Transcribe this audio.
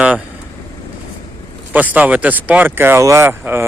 Поставити спарки, але